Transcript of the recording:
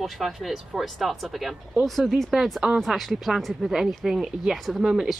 45 minutes before it starts up again. Also, these beds aren't actually planted with anything yet. At the moment it's